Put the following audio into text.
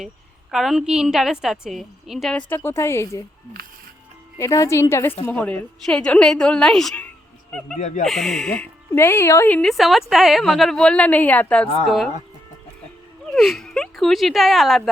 কারণ কি ইন্টারেস্ট আছে। ইন্টারেস্টটা কোথায়? এই যে এটা হচ্ছে ইন্টারেস্ট মোহরের, সেই জন্য এই দোলনায়। हिंदी अभी आता नहीं है क्या? नहीं, वो हिंदी समझता है मगर बोलना नहीं आता उसको। খুশিটাই আলাদা।